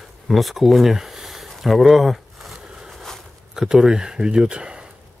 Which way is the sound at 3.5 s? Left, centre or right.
Centre.